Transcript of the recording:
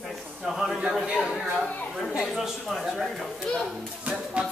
Okay, now Hannah, you're right there. Right between those two lines. There you go.